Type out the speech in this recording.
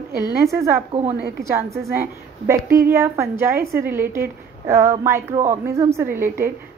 Illnesses आपको होने के चांसेस हैं, बैक्टीरिया फंजाई से related, micro organism से रिलेटेड।